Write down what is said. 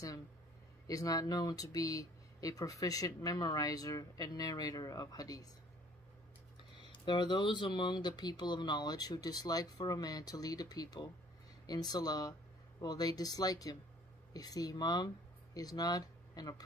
Is not known to be a proficient memorizer and narrator of hadith. There are those among the people of knowledge who dislike for a man to lead a people in salah while they dislike him, if the imam is not an